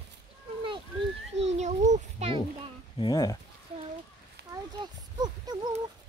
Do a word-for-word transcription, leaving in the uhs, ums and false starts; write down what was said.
I might be seeing a wolf down there. Yeah. So I'll just spook the wolf.